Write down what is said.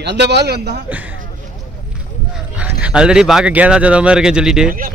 அந்த பால் வந்தான். ஆல்ரெடி பார்க்க கேதா சதமா இருக்கேன்னு சொல்லிட்டு.